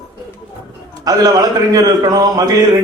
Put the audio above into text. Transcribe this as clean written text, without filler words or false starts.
அதுல வழக்கறிஞர் இருக்கணும், மகளிர்.